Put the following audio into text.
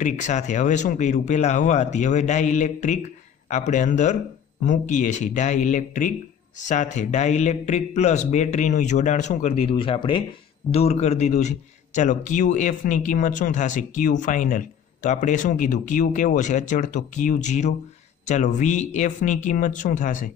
સાથે. હવે શું કર્યું? પહેલાં હવા હતી, હવે ડાઇલેક્ટ્રિક આપણે અંદર મૂકીએ છીએ. ડાઇલેક્ટ્રિક સાથે, ડાઇલેક્ટ્રિક પ્લસ બેટરીનું જોડાણ શું કરી દીધું છે આપણે? દૂર કરી દીધું છે. ચાલો, ક્યુ એફની કિંમત શું થશે? ક્યુ ફાઇનલ. તો આપણે શું કીધું? ક્યુ કેવો છે? અચળ, તો ક્યુ ઝીરો. ચાલો, વી એફની કિંમત શું થશે?